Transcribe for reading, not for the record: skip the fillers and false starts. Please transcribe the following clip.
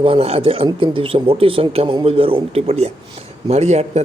આજે અંતિમ દિવસે મોટી સંખ્યામાં ઉમેદવારો ઉમટી પડ્યા. માળિયાહાટીના.